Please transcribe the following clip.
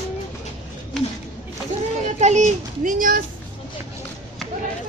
Natalie, niños.